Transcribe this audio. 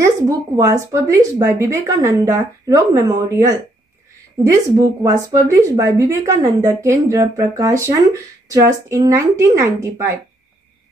This book was published by Vivekananda Rock Memorial. This book was published by Vivekananda Kendra Prakashan Trust in 1995.